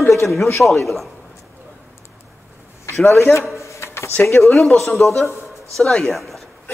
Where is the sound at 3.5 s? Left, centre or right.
Left.